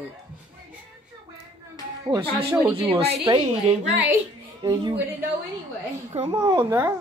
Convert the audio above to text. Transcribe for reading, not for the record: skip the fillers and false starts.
Well, she showed you a spade and you wouldn't know anyway. Come on now.